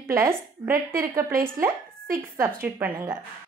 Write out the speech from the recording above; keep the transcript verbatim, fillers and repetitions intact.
Plus bread இருக்க பிளேஸில் six substitute பண்ணுங்கள்.